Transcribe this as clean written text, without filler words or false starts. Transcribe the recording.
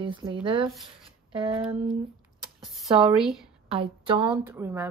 This later. And sorry, I don't remember.